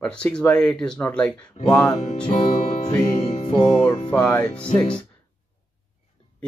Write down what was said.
But 6 by 8 is not like 1, 2, 3, 4, 5, 6.